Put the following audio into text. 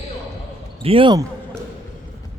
Diam.